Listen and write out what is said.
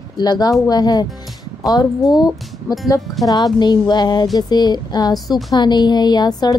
लगा हुआ है और वो मतलब ख़राब नहीं हुआ है, जैसे सूखा नहीं है या सड़।